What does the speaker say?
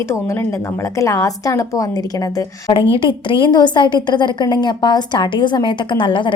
തോന്നുന്നുണ്ട്. നമ്മളൊക്കെ ലാസ്റ്റാണ് ഇപ്പോൾ വന്നിരിക്കണത്. തുടങ്ങിയിട്ട് ഇത്രയും ദിവസമായിട്ട് ഇത്ര തിരക്കുണ്ടെങ്കിൽ അപ്പോൾ ആ സ്റ്റാർട്ട് ചെയ്ത സമയത്തൊക്കെ നല്ല തിരക്ക്.